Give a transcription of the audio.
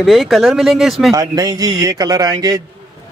भैया कलर मिलेंगे इसमें? नहीं जी, ये कलर आएंगे।